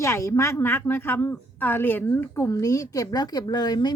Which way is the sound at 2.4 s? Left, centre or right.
Left.